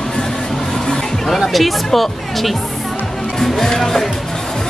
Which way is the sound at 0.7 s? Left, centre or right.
Centre.